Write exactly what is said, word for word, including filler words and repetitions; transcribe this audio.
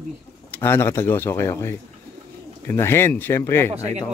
Ah, nakatagos. Okay, okay. Ganda. Hen, syempre. Nakita ko.